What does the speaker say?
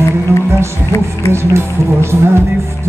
Περνώντας χούφτες με φως να ανοιχτούν.